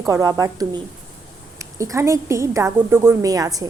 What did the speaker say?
করো আবার তুমি। এখানে একটি ডাগর ডোগর মেয়ে আছে।